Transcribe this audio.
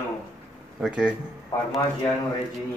Okay. Parmigiano Reggiano.